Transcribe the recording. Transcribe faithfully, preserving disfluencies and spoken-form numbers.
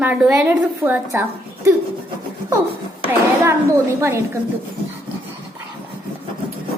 നടുവേനെടുത്ത് ചത്ത്. ഓ, പ്രേതാണെന്ന് തോന്നി പണിയെടുക്കുന്നത്.